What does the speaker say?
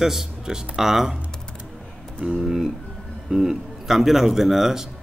Entonces A, cambio las ordenadas.